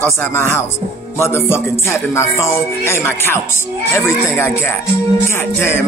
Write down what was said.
Outside my house. Motherfucking tapping my phone and my couch. Everything I got. Goddamn.